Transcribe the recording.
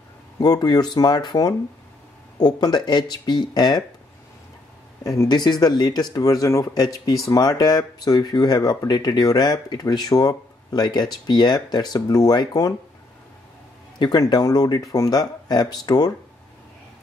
Go to your smartphone, open the HP app, and this is the latest version of HP Smart app. So if you have updated your app, it will show up like HP app. That's a blue icon. You can download it from the App Store.